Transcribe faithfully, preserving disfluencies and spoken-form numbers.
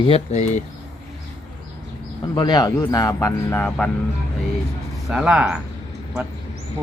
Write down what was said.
เฮ็ดไอ้ มันบ่แล้วอยู่หน้าบันหน้าบันไอ้ศาลา วัด